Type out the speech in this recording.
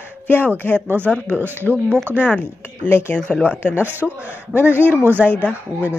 فيها وجهات نظر بأسلوب مقنع ليك، لكن في الوقت نفسه من غير مزايدة ومن.